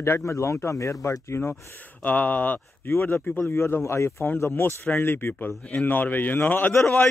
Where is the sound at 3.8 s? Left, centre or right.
Left.